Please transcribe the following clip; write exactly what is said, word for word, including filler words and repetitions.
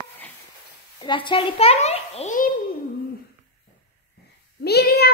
Racheli Pérez y Miriam.